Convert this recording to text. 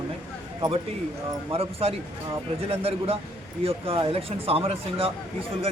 ఉన్నాయి. కాబట్టి మరొకసారి ప్రజలందరూ కూడా ఈ యొక్క ఎలక్షన్ సామరస్యంగా, పీస్ఫుల్గా.